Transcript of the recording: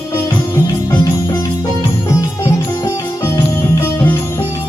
(no speech)